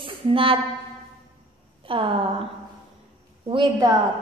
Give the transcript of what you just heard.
Not with the